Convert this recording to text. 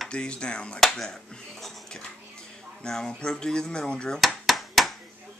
These down like that. Okay. Now I'm going to prove to you the middle one drill.